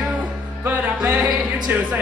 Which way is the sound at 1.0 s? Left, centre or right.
Centre.